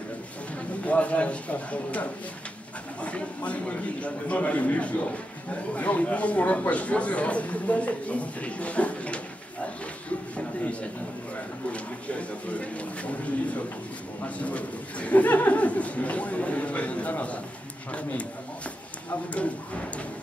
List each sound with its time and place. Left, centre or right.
0.8 s speech: left
10.0 s a sound: left
11.7 s speech: left